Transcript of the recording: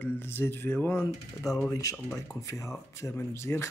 ال ZV-1 ضروري ان شاء الله يكون فيها الثمن مزيان.